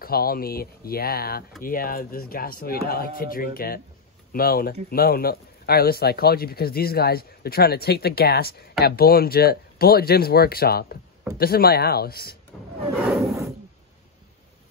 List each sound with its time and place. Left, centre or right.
0.0 s speech: left